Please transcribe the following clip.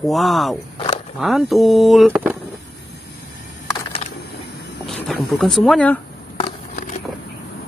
Wow, mantul. Kita kumpulkan semuanya.